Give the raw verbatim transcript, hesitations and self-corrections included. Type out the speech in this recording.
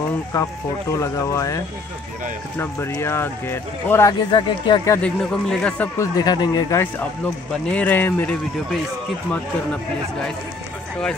का फोटो लगा हुआ है, कितना बढ़िया गेट। और आगे जाके क्या क्या देखने को मिलेगा सब कुछ दिखा देंगे गाइस। आप लोग बने रहे मेरे वीडियो पे, स्किप मत करना प्लीज गाइस। तो गाइस।